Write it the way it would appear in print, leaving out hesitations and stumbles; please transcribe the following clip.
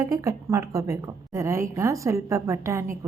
Cut ಮಾಡ್ಕೋಬೇಕು. ಥರ ಈಗ ಸ್ವಲ್ಪ ಬಟಾಣಿ.